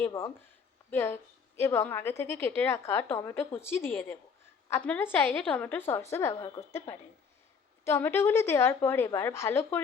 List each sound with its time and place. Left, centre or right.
0.0 s a woman's voice: centre
6.4 s a woman's voice: left
7.9 s a woman's voice: centre